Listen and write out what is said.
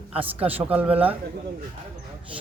আজকা সকালবেলা।